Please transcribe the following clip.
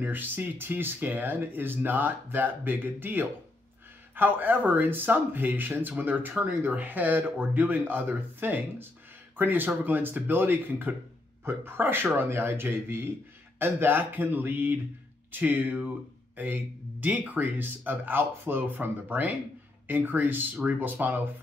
Your CT scan is not that big a deal. However, in some patients, when they're turning their head or doing other things, craniocervical instability can put pressure on the IJV, and that can lead to a decrease of outflow from the brain, increased cerebral spinal